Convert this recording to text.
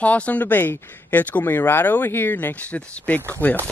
Possum to be, it's going to be right over here next to this big cliff.